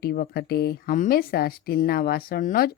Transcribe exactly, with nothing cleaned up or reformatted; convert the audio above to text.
વખતે હંમેશા સ્ટીલના વાસણનો જ.